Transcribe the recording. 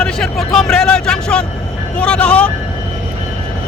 বাংলাদেশের প্রথম railway junction Poradaha.